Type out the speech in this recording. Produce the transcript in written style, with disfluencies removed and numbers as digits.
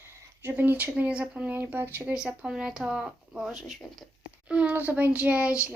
Żeby niczego nie zapomnieć, bo jak czegoś zapomnę, to Boże święty. No to będzie źle.